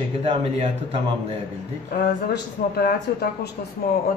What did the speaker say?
Şekilde ameliyatı tamamlayabildik. Završili smo operaciju tako što smo.